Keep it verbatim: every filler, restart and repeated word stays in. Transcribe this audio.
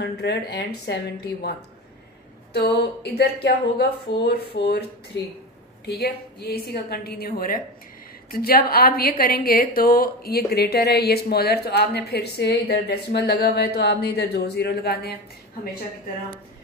Hundred and seventy one. तो इधर क्या होगा? Four four three, ठीक है, ये इसी का कंटिन्यू हो रहा है। तो जब आप ये करेंगे तो ये ग्रेटर है, ये स्मॉलर, तो आपने फिर से इधर डेसिमल लगा हुआ है तो आपने इधर दो ज़ीरो लगाने हैं हमेशा की तरह।